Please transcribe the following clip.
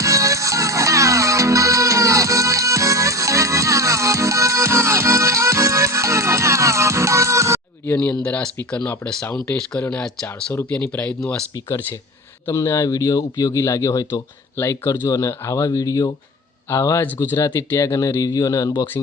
વિડીયોની અંદર આ સ્પીકરનો આપણે સાઉન્ડ ટેસ્ટ કર્યો અને આ 400 રૂપિયાની પ્રાઇઝનું આ સ્પીકર છે. તમને આ વિડીયો ઉપયોગી લાગ્યો હોય તો લાઈક કરજો અને આવા વિડીયો, આવા જ ગુજરાતી ટેક અને રિવ્યૂ અને અનબોક્સિંગ.